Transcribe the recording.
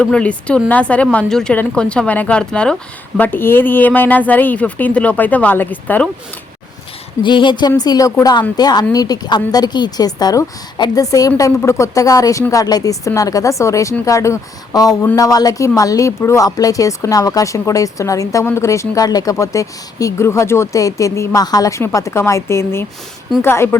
List ఉన్నా సరే మంజూరు చేయడానికి కొంచెం వెనకాడుతున్నారు. బట్ ఏది ఏమైనా సరే ఈ 15th లోపు అయితే వాళ్ళకి ఇస్తారు. జీహెచ్ఎంసీలో కూడా అంతే, అన్నిటికీ అందరికీ ఇచ్చేస్తారు. At the same time ఇప్పుడు కొత్తగా రేషన్ కార్డులు అయితే ఇస్తున్నారు కదా, so ration card ఉన్న వాళ్ళకి మళ్ళీ ఇప్పుడు అప్లై చేసుకునే అవకాశం కూడా ఇస్తున్నారు. ఇంతకుముందుకు రేషన్ కార్డు లేకపోతే ఈ గృహజ్యోతి అయితేంది, మహాలక్ష్మి పథకం అయితేంది, ఇంకా ఇప్పుడు.